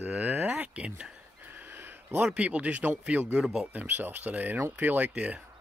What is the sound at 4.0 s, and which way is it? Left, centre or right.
Speech, right.